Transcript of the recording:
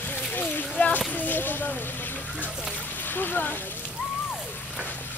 Krásný je to tady. Kuba.